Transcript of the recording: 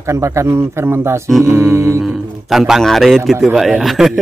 Pakan-pakan fermentasi gitu. Tanpa ngarit gitu Pak ya.